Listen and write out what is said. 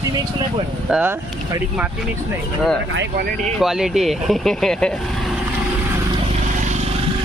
Mix नाही पण. हा? खडीत माती मिक्स नाही. हा. काय क्वालिटी. क्वालिटी.